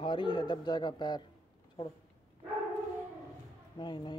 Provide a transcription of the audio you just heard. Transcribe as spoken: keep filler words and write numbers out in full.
भारी है, दब जाएगा पैर, छोड़ो। नहीं नहीं।